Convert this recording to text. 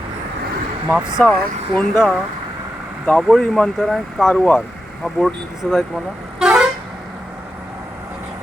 म्हापसा, फोंडा, दाबोळी विमानतळ आणि कारवार हा बोर्ड दिसत आहे तुम्हाला.